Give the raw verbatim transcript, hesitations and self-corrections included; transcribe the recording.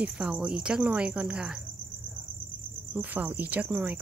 สิเฝ้าอีกจักหน่อยก่อนค่ะ เฝ้าอีกจักหน่อย